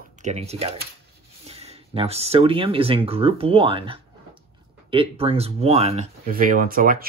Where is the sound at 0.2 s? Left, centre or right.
Right.